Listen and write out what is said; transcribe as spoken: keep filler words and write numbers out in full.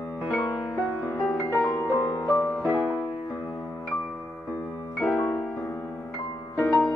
(no speech)